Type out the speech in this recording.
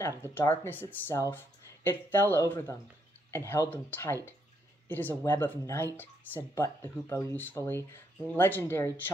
Out of the darkness itself, it fell over them and held them tight. "It is a web of night," said Butt the Hoopoe usefully, legendary.